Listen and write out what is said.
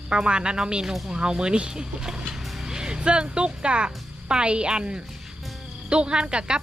ประมาณนั้นเนาะเมนูของเฮามื้อนี้ ซึ่งตุกกะไปอัน ตุกหันกะกลับ